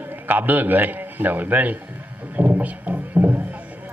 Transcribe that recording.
Kabe gai, dau bai.